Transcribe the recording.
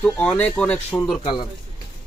অনেক অনেক সুন্দর কালার।